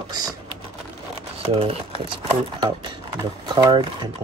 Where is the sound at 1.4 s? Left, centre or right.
Centre.